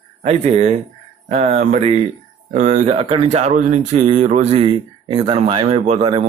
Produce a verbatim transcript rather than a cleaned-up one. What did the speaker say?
అయితే మరి అక్కడి నుంచి ఆ రోజు నుంచి రోజీ ఇంక తను మాయమైపోతానేమో.